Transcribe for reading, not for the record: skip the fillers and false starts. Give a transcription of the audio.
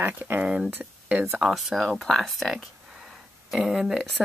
Back end is also plastic. And it says